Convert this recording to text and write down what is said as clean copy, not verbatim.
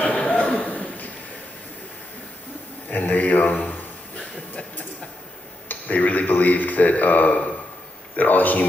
And they really believed that all humans.